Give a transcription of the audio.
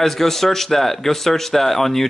Guys, go search that. Go search that on YouTube.